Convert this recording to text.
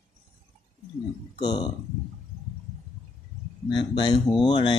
ก็ ใบหูอะไร